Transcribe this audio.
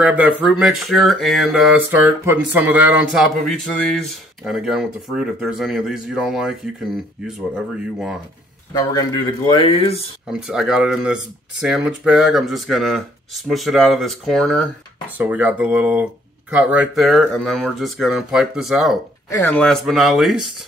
Grab that fruit mixture and start putting some of that on top of each of these. And again, with the fruit, if there's any of these you don't like, you can use whatever you want. Now we're gonna do the glaze. I got it in this sandwich bag. I'm just gonna smush it out of this corner. So we got the little cut right there, and then we're just gonna pipe this out. And last but not least,